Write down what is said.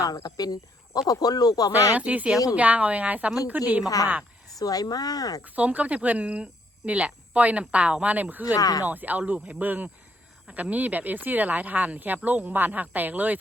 แล้วก็เป็นโอ้ขอคนลูกว่า แสงสีเสียงทุกอย่างเอายังไงซะมันคือดีมาก สวยมาก ๆ สมกับที่เพิ่นนี่แหละ ปล่อยน้ำตาออกมาในเมื่อคืน ค่ะ พี่น้องสิเอารูปให้เบิ่งก็มีแบบ FC หลายๆท่านแคปลงบ้านหักแตกเลย